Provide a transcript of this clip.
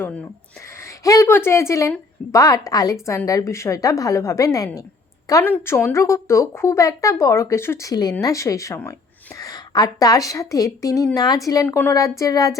জন্য হেল্পও চেয়েছিলেন। But Alexander বিষয়টা ভালোভাবে নেননি, কারণ চন্দ্রগুপ্ত খুব একটা বড় কিছু ছিলেন না সেই সময়, আর তার সাথে তিনি না ছিলেন কোনো রাজ্যের রাজা।